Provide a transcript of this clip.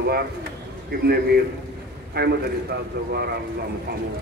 इब्न मीर अहमद अली साहब ज़व्वार अल्लाह मुकाम।